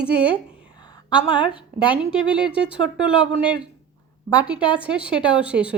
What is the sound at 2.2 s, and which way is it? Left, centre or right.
Speech, centre.